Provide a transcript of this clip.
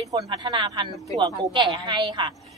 เป็นคนพัฒนาพันธุ์ถั่วโกแก่ให้ค่ะ